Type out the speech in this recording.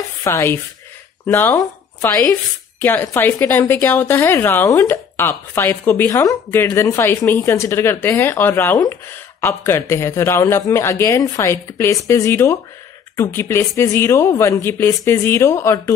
5। Now 5 के time पे क्या होता है? Round up. 5 को भी हम ग्रेटर देन 5 में ही कंसिडर करते हैं और राउंड अप करते हैं। तो राउंड अप में अगेन 5 की प्लेस पे 0, 2 की प्लेस पे 0, 1 की प्लेस पे 0 और 2।